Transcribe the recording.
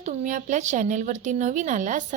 तुम्ही आपल्या चॅनेलवरती नवीन आला असाल.